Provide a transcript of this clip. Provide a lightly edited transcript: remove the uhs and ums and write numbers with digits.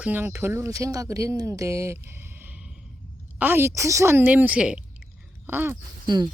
그냥 별로로 생각을 했는데, 아, 이 구수한 냄새. 아.